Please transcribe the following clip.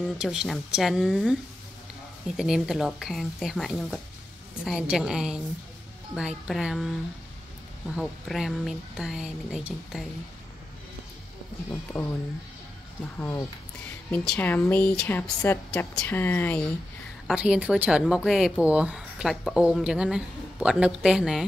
ចូលឆ្នាំចិននេះទំនៀមទម្លាប់ខាងផ្ទះម៉ាក់ខ្ញុំគាត់សែនចឹងឯងបាយ5ម្ហូប5មានតែមានអីចឹងទៅនេះបងប្អូនម្ហូបមានឆាមីឆាផ្សិតចាប់ឆាយអត់ហ៊ានធ្វើច្រើនមុខទេព្រោះខ្លាចប្អូមចឹងណាព្រោះអត់នៅផ្ទះណា។